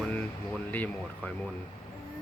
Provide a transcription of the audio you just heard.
น หมุน รีโมทข่อยหมุน